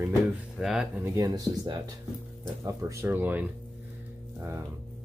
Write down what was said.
Remove that, and again, this is that upper sirloin.